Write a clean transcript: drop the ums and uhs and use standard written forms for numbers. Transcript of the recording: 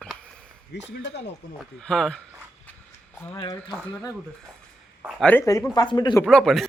20 मिनिटात आलो आपण वरती. हां. हा, यावेळी थांबलो नाही कुठं. अरे, तरी पण 5 मिनिटं झोपलो आपण.